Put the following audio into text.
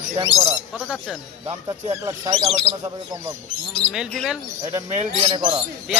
ট্যাম করা। কত চাচ্ছেন? দাম চাচ্ছি 1,60,000, আলোচনা সাপেক্ষে কম রাখবো। Male female? এটা মেল, ডিএনএ করা।